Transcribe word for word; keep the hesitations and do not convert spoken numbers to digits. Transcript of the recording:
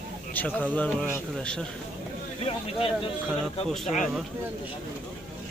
Çakallar var arkadaşlar. Kanat postalar var.